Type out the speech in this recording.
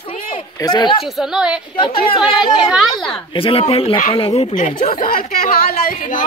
Sí. El chuzo no es. El chuzo es el que jala. Esa es la pala dupla. El chuzo es el que jala. Dice, no.